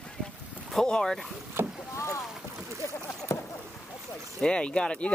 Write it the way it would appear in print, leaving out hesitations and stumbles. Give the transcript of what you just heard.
Pull hard. Yeah, you got it. You